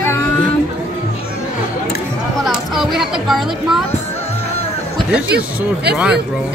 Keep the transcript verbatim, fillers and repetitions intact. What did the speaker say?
Um, what else? Oh, we have the garlic knots. This you, is so dry, you, bro.